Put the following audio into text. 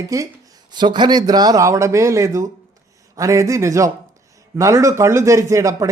సుఖనిద్ర రావడమే లేదు అనేది నిజం. నలుడు కళ్ళు తెరిచేటప్పటికి.